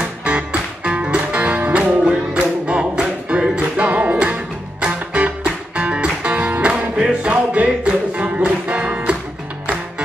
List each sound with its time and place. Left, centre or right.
0.2 s music: right